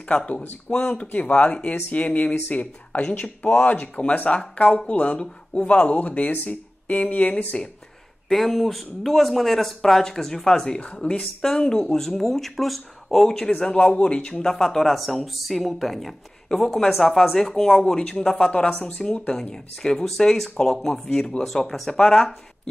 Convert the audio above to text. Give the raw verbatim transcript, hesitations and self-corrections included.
quatorze. Quanto que vale esse M M C? A gente pode começar calculando o valor desse M M C. Temos duas maneiras práticas de fazer, listando os múltiplos ou utilizando o algoritmo da fatoração simultânea. Eu vou começar a fazer com o algoritmo da fatoração simultânea. Escrevo seis, coloco uma vírgula só para separar.